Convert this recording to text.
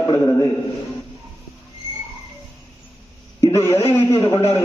இது எதை வைத்து இதை கொண்டாடுகிறது?